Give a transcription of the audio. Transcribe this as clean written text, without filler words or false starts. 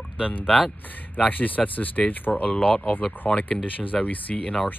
than that, it actually sets the stage for a lot of the chronic conditions that we see in our